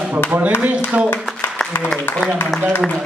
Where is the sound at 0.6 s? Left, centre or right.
Right.